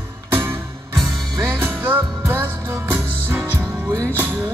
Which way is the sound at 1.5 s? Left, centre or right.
Right.